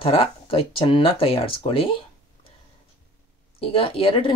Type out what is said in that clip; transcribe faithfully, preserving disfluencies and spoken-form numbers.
ಥರ ಕೈ ಚೆನ್ನಾಗಿ ಕೈ ಆಡಿಸ್ಕೊಳ್ಳಿ. ಈಗ ಎರಡು.